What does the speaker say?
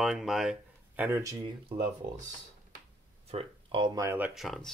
My energy levels for all my electrons.